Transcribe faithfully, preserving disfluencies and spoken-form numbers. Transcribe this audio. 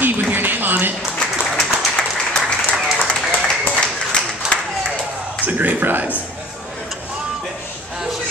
With your name on it. It's a great prize.